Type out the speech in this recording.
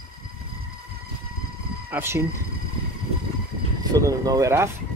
Afzien. Vullen hem nou weer af.